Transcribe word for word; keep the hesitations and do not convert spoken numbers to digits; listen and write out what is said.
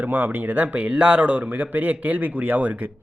வருமா அப்படிங்கிறது தான் இப்போ எல்லாரோட ஒரு மிகப்பெரிய கேள்விக்குறியாகவும் இருக்குது.